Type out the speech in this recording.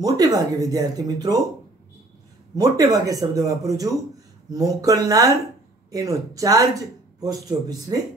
મોટે ભાગે વિદ્યાર્થી મિત્રો, મોટે ભાગે શબ્દ વાપરું છું, મોકલનાર એનો ચાર્જ પોસ્ટ ઓફિસને.